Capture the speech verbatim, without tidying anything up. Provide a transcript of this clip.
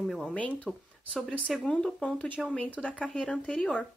O meu aumento sobre o segundo ponto de aumento da carreira anterior.